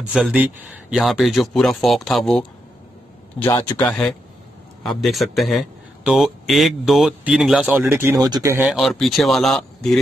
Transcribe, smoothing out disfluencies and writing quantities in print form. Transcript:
जल्दी यहाँ पे जो पूरा फॉग था वो जा चुका है, आप देख सकते हैं। तो 1 2 3 glass already clean हो चुके हैं और पीछे वाला धीरे।